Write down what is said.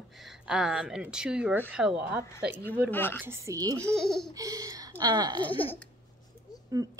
and to your co-op that you would want to see.